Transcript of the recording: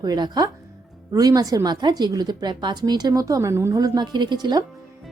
করে রাখা রুই মাছের মাথা, যেগুলোতে প্রায় 5 মিনিটের মতো আমরা নুন হলুদ মাখিয়ে রেখেছিলাম।